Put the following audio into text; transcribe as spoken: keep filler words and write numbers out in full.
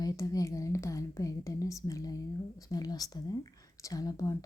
అయితే వేగాలండి. తాలింపు వేగితేనే స్మెల్ అనేది స్మెల్ వస్తుంది, చాలా బాగుంటుంది.